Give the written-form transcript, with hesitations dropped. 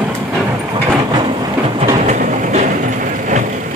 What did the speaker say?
(no speech)